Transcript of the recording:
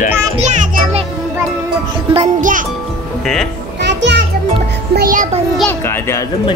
कायदे आजम बन गया। हैं? कायदे आजम भैया बन गए। कायदे आजम।